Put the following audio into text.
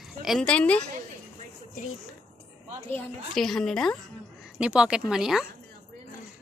ఎంతైంది? 300. 300? నీ పాకెట్ మనీయా?